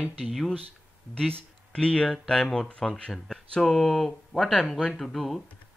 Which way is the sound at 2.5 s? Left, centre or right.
Left.